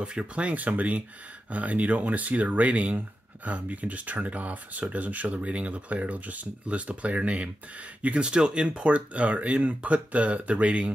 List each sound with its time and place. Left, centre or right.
0.0 s speech: centre